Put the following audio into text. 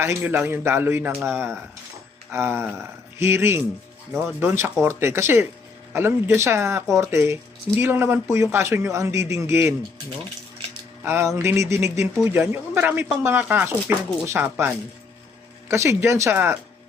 Nyo lang yung daloy ng hearing, no, doon sa korte. Kasi alam niyo diyan sa korte, hindi lang naman po yung kaso nyo ang didinggin, no? Ang dinidinig din po diyan, yung marami pang mga kasong pinag-uusapan. Kasi diyan sa